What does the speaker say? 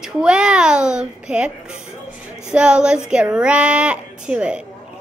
12 picks. So let's get right to it.